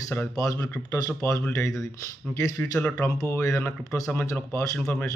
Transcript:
అది possible క్రిప్టోస్లో possibility అవుతుంది. In case ఫ్యూచర్లో ట్రంప్ ఏదైనా క్రిప్టోస్ సంబంధించిన ఒక పాజిటివ్ ఇన్ఫర్మేషన్.